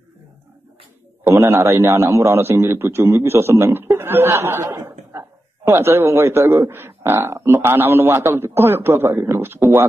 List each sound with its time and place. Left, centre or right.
1.2 s a man's voice: right